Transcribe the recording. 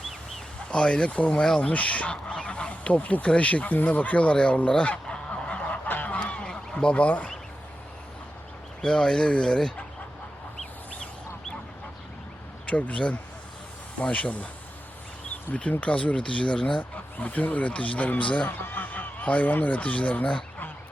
Aile korumaya almış. Toplu kreş şeklinde bakıyorlar yavrulara. Baba ve aile üyeleri. Çok güzel. Maşallah. Bütün kaz üreticilerine, bütün üreticilerimize, hayvan üreticilerine.